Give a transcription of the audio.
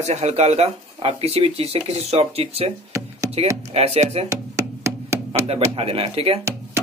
ऐसे हल्का हल्का आप किसी भी चीज से, किसी सॉफ्ट चीज से, ठीक है, ऐसे ऐसे अंदर बैठा देना है, ठीक है।